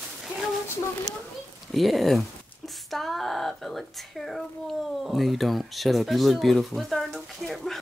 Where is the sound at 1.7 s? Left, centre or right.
Centre.